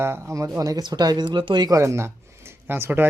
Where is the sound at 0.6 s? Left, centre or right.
Right.